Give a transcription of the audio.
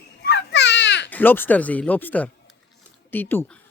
Lobster છે, lobster ટીટુ.